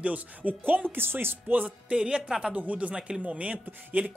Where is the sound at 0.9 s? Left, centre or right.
Right.